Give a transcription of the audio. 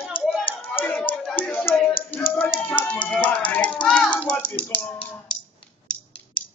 See, this show is called Gas Must Be Bad, eh? You do what we call.